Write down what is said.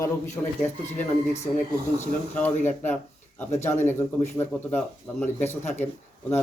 Office অনেক ব্যস্ত ছিলেন, আমি দেখছি অনেক লোকজন ছিলেন। স্বাভাবিক একটা, আপনি জানেন একজন কমিশনার কতটা মানে ব্যস্ত থাকেন, ওনার।